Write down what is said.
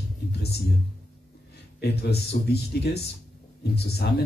Interessieren. Etwas so Wichtiges im Zusammenhang.